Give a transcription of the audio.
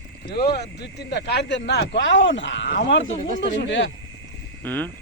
কেউ দুই তিনটা কাট দেন না, কাও না, আমার তো 1500 টাকা। হুম।